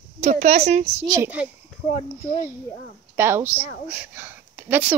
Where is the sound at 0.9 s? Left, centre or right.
Centre.